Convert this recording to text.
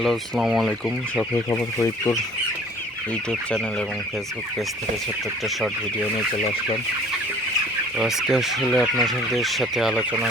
Hello, আসসালামু আলাইকুম। শখের খবর ফরিদপুর ইউটিউব চ্যানেল এবং ফেসবুক পেজ থেকে ছোট্ট একটা শর্ট ভিডিও নিয়ে চলে আসলাম। তো আজকে আসলে আপনাদের সাথে আলোচনা